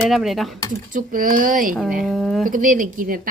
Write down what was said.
ได้บัดนี้เนาะ จุกๆ เลยนะ ปกติได้กิน